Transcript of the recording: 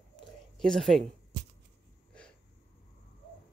Here's the thing.